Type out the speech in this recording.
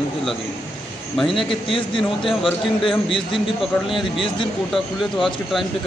लगेंगे। महीने के 30 दिन होते हैं, वर्किंग डे हम 20 दिन भी पकड़ लें, यदि 20 दिन कोटा खुले तो आज के टाइम पे।